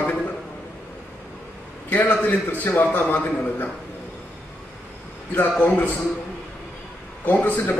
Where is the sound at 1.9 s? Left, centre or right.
Left.